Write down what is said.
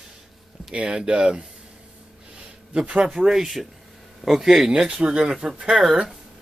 And the preparation. Okay, next we're going to prepare.